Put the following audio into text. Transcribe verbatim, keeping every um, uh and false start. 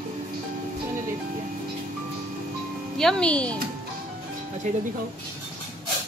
मैंने ले लिया। यम्मी। अच्छा इधर दिखाओ।